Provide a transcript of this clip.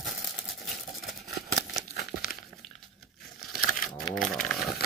Hold on.